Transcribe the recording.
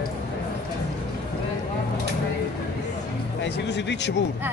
Se tu sei riccio pure.